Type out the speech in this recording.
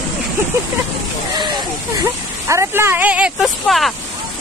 Aret la, tuspa.